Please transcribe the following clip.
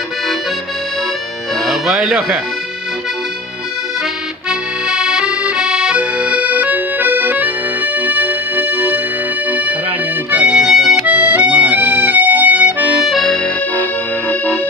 Давай, Леха. Раненый пальчик. Нормально.